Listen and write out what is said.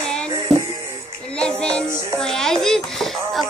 10, 11. Oh yeah,